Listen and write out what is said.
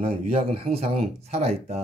유약은 항상 살아있다.